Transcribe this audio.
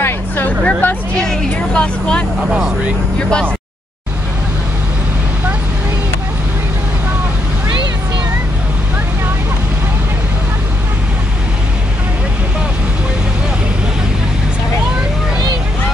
All right, so we're bus 2, you're bus what? I'm bus 3. You're bus. Bus 3, bus 3 really well. 3 is here. Bus 9. Where's your bus before you get left? 4, 3.